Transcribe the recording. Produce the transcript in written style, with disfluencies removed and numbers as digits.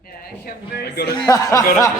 Yeah, I have very I got it.